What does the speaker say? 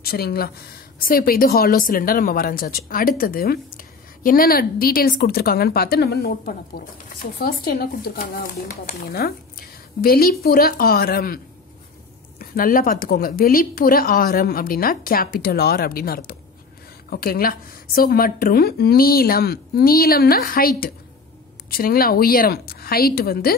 சரிங்களா? ஸோ இப்போ இது ஹாலோ சிலிண்டர் நம்ம வரைஞ்சாச்சு. அடுத்தது என்னென்ன டீட்டெயில்ஸ் கொடுத்துருக்காங்கன்னு பார்த்து நம்ம நோட் பண்ண போகிறோம். ஸோ ஃபர்ஸ்ட் என்ன கொடுத்துருக்காங்க அப்படின்னு பார்த்தீங்கன்னா வெளிப்புற ஆரம். நல்லா பார்த்துக்கோங்க, வெளிப்புற ஆரம் அப்படின்னா கேபிட்டல் ஆர் அப்படின்னு அர்த்தம். ஓகேங்களா? ஸோ மற்றும் நீளம், நீளம்னா ஹைட். சரிங்களா? உயரம், ஹைட் வந்து.